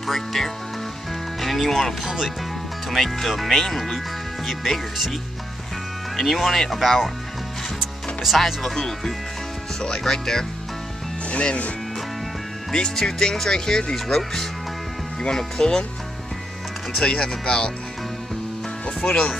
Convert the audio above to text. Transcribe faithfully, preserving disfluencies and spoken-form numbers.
Right there. And then you want to pull it to make the main loop get bigger, see? And you want it about the size of a hula hoop. So like right there. And then these two things right here, these ropes, you want to pull them until you have about a foot of